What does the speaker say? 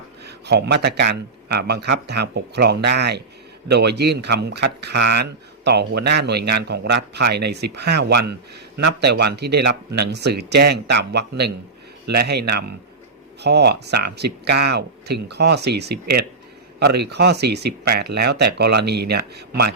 ของมาตรการบังคับทางปกครองได้ โดยยื่นคำคัดค้านต่อหัวหน้าหน่วยงานของรัฐภายใน 15 วัน นับแต่วันที่ได้รับหนังสือแจ้งตามวรรคหนึ่งและให้นำ ข้อ 39 ถึงข้อ 41 หรือข้อ 48 แล้วแต่กรณีเนี่ยมา